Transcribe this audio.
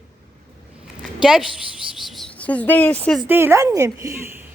Gel. Pis, pis, pis, pis. Siz değil, siz değil annem.